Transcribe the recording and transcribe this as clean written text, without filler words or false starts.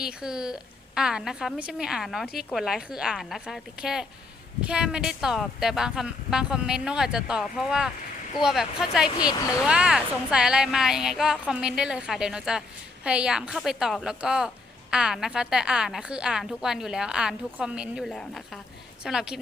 คืออ่านนะคะ ไม่ใช่ไม่อ่านเนาะที่กดไลค์คืออ่านนะคะแต่แค่ไม่ได้ตอบ แต่บางคอมเมนต์นกอาจจะตอบเพราะว่ากลัวแบบเข้าใจผิดหรือว่าสงสัยอะไรมายังไงก็คอมเมนต์ได้เลยค่ะ เดี๋ยวนกจะพยายามเข้าไปตอบแล้วก็อ่านนะคะ แต่อ่านนะคืออ่านทุกวันอยู่แล้วอ่านทุกคอมเมนต์อยู่แล้วนะคะสำหรับคลิป